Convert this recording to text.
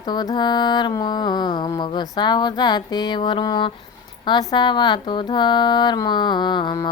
तो धर्म, मग साव जाते वर्म. असावा तो धर्म.